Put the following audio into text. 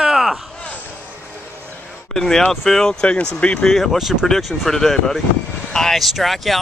In the outfield, taking some BP. What's your prediction for today, buddy? I strike out.